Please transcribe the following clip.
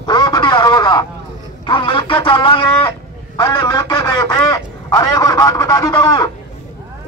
वो बढ़िया रहेगा। क्यों मिलके चलेंगे, पहले मिलके गए थे। और एक और बात बता दी।